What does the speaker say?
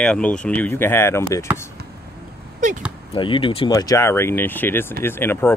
Dance moves from you. You can have them bitches. Thank you. No, you do too much gyrating and shit. It's inappropriate.